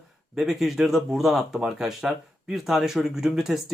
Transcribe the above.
Bebek ejderi de buradan attım arkadaşlar. Bir tane şöyle güdümlü testi.